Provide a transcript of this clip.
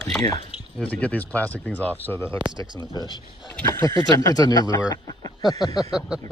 Yeah. You have to get these plastic things off so the hook sticks in the fish. It's a new lure.